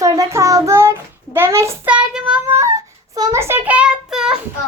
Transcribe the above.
Zorunda kaldık. Demek isterdim ama sana şaka yaptım.